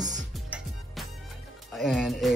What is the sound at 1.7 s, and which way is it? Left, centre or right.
Speech, centre.